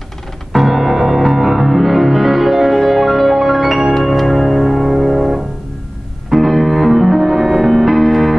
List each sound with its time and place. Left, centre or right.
0.5 s music: centre
6.3 s music: centre